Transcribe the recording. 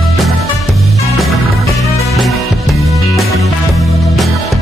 (no speech)